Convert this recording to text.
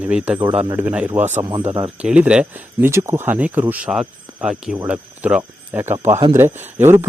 ನಿವೇದಿತಾ ಗೌಡ ನಡುವಿನ ಇರುವ ಸಂಬಂಧನ ಕೇಳಿದರೆ ನಿಜಕ್ಕೂ ಅನೇಕರು ಶಾಕ್ ಆಗಿ ಒಳಗಿದ್ರು. ಯಾಕಪ್ಪ ಅಂದರೆ ಇವರಿಬ್ಬರು.